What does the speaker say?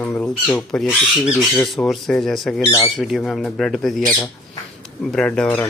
अमरूद के ऊपर या किसी भी दूसरे सोर्स से, जैसा कि लास्ट वीडियो में हमने ब्रेड पे दिया था, ब्रेड और।